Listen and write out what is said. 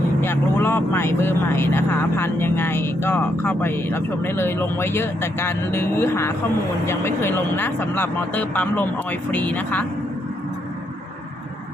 อยากรู้รอบใหม่เบอร์ใหม่นะคะ พันยังไงก็เข้าไปรับชมได้เลยลงไว้เยอะแต่การรื้อหาข้อมูลยังไม่เคยลงนะสำหรับมอเตอร์ปั๊มลม oil free นะคะ